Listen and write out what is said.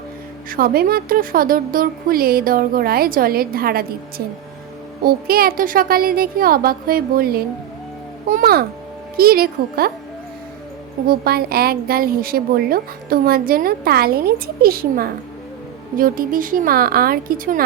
সবেমাত্র সদর দোর খুলে দরগড়ায় জলের ধারা দিচ্ছেন। ওকে এত সকালে দেখে অবাক হয়ে বললেন, ওমা, কি রে খোকা? গোপাল এক গাল হেসে বলল, তোমার জন্য তাল এনেছি পিসিমা। জটি পিসিমা আর কিছু না।